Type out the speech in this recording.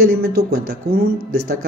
Alimento cuenta con un destacado.